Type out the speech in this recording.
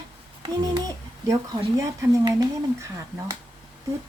นี่นี่นี่เดี๋ยวขออนุญาตทำยังไงไม่ให้มันขาดเนาะปึ๊บ